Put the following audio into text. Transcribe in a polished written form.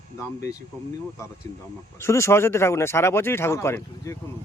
দাম বেশি কম নিয়েও তারা চিন্তা ভাবনা করে। শুধু সরস্বতী ঠাকুর না, সারা বছরই ঠাকুর করেন। যে কোনো।